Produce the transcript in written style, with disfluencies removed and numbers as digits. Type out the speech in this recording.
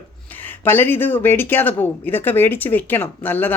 പലരും ഇത് മേടിക്കാതെ പോവും. ഇതൊക്കെ മേടിച്ച് വെക്കണം, നല്ലതാണ്.